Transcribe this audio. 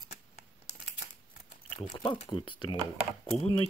6パックっつっても5分の1。